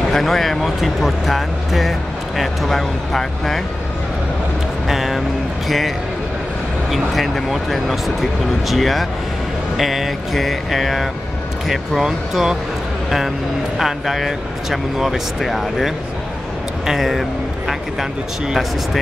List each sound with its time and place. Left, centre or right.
0.1 s speech: centre
4.8 s a sound: centre
5.7 s speech: centre
13.7 s speech: centre